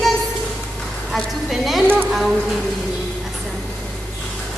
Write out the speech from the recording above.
Atupe neno, aongee neno. Asante.